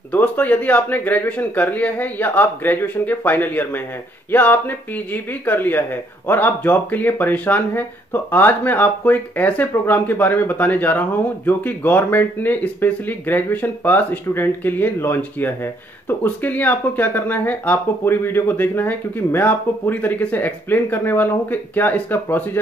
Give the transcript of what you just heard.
दोस्तों, यदि आपने ग्रेजुएशन कर लिया है या आप ग्रेजुएशन के फाइनल ईयर में हैं या आपने पीजी भी कर लिया है और आप जॉब के लिए परेशान हैं, तो आज मैं आपको एक ऐसे प्रोग्राम के बारे में बताने जा रहा हूं जो कि गवर्नमेंट ने specially graduation pass student के लिए लॉन्च किया है। तो उसके लिए आपको क्या करना है, आपको पूरी वीडियो को देखना है, क्योंकि मैं आपको पूरी तरीके से एक्सप्लेन करने वाला हूं कि क्या इसका प्रोसीजर।